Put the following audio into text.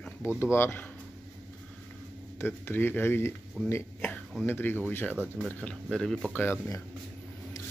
بدھ وار تے تاریخ ہیگی جی 19 تاریخ ہوئی شاید اج میرے خیال، میرے وی پکا یاد نہیں ہے۔